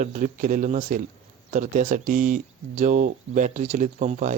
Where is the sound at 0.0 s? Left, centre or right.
Right.